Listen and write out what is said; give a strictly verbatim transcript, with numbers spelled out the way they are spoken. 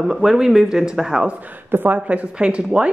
When we moved into the house, the fireplace was painted white.